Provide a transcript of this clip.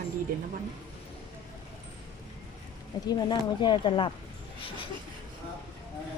ดีเด่นนะวัน ไอ้ที่มานั่งไม่ใช่จะหลับ